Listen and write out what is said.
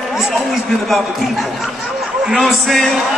It's always been about the people. You know what I'm saying?